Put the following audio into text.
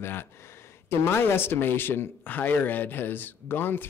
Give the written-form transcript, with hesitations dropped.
That. In my estimation, higher ed has gone